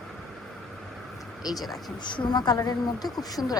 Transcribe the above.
এই যে দেখেন, সুরমা কালারের মধ্যে খুব সুন্দর।